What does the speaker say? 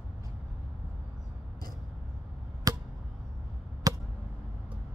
(no speech)